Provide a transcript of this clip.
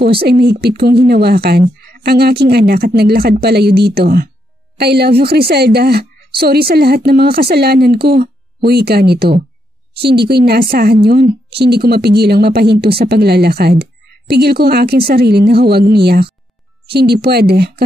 Tapos ay mahigpit kong hinawakan ang aking anak at naglakad palayo dito. I love you, Criselda. Sorry sa lahat ng mga kasalanan ko. Wika nito. Hindi ko inaasahan yun. Hindi ko mapigilang mapahinto sa paglalakad. Pigil ko ang aking sarili na huwag umiyak. Hindi pwede.